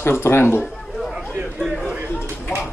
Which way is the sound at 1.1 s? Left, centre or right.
Centre.